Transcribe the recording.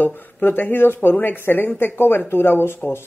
Protegidos por una excelente cobertura boscosa.